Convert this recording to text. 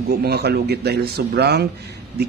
Mga kalugit dahil sobrang.